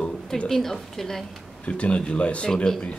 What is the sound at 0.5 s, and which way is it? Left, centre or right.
Speech, centre.